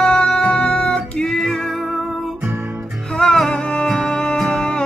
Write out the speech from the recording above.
You home.